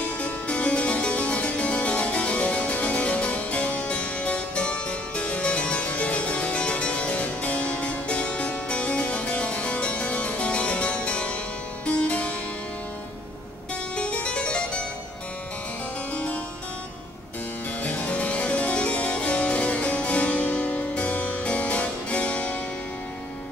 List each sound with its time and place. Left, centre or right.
0.2 s harpsichord: left
13.9 s music: left
17.8 s harpsichord: left